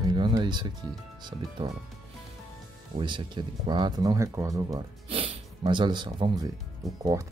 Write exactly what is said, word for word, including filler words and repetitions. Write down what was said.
Não me engano é isso aqui, essa bitola. Ou esse aqui é de quatro, não recordo agora. Mas olha só, vamos ver o corte.